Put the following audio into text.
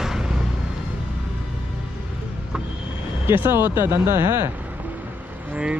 कैसा होता है धंधा है?